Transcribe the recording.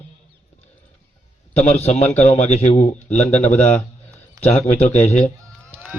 તમારું સન્માન કરવા માગે છે એવું લંડનના બધા ચાહક મિત્રો કહે છે.